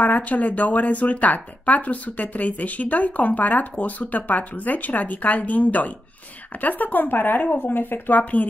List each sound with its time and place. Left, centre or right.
0.0 s speech: left